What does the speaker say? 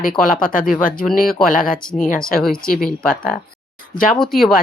কলা পাতা দেওয়ার জন্যে কলা গাছ নিয়ে আসা হয়েছে, বেলপাতা যাবতীয়।